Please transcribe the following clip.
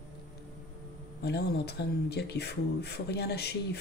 Voilà, on est en train de nous dire qu'il faut rien lâcher, il